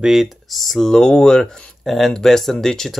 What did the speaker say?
Bit slower, and Western Digital.